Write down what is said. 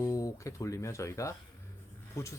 이렇게 돌리면 저희가 부추.